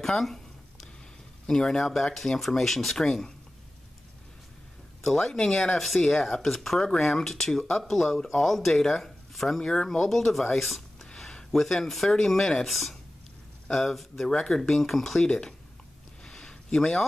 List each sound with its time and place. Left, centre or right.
0.0 s a sound: centre
1.5 s speech: centre
5.0 s speech: centre
9.6 s speech: centre
9.8 s speech: centre
15.2 s speech: centre
16.3 s a sound: centre